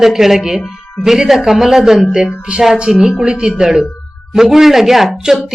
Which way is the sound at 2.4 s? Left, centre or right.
Centre.